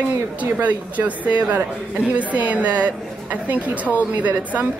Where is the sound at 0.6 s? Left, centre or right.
Right.